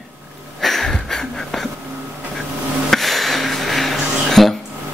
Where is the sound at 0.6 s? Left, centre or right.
Centre.